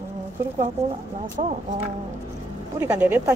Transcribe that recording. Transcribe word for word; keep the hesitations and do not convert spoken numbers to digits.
어, 그리고 하고 나서 어, 뿌리가 내렸다.